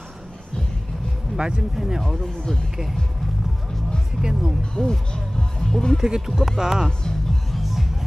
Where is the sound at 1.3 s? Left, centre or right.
Centre.